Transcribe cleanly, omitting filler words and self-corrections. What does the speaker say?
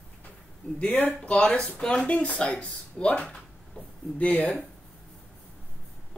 Their corresponding sides, what? Their